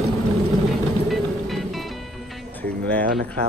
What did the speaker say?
ถึงแล้วนะครับ